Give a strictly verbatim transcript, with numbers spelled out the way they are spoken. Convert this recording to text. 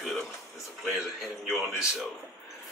Good. It's a pleasure having you on this show.